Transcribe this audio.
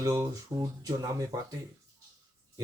সূর্য নামে পাতে।